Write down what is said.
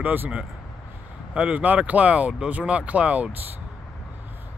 Doesn't it? That is not a cloud. Those are not clouds.